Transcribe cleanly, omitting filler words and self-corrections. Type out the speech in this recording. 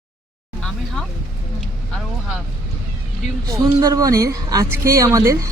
আমি হাফ আর ও হাফ। সুন্দরবনের আজকেই আমাদের।